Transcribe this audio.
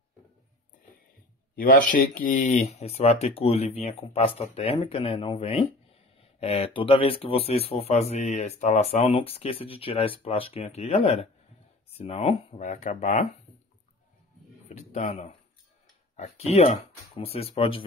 Eu achei que esse watercooler vinha com pasta térmica, né? Não vem. Toda vez que vocês for fazer a instalação, nunca esqueça de tirar esse plastiquinho aqui, galera. Senão, vai acabar fritando, ó. Aqui, ó, como vocês podem ver,